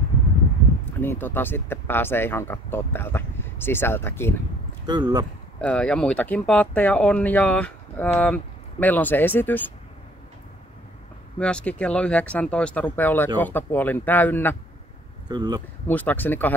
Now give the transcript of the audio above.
Niin sitten pääsee ihan kattoo täältä sisältäkin. Kyllä. Ja muitakin paatteja on ja meillä on se esitys. Myöskin kello 19 rupeaa olemaan kohtapuolin täynnä. Kyllä. Muistaakseni.